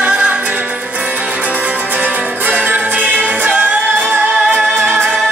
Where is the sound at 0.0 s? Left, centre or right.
Right.